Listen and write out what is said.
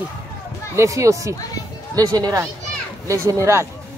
Les filles aussi. Le général. Le général.